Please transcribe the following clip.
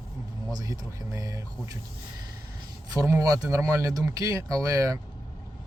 Мозги трохи не хочуть формувати нормальні думки, але.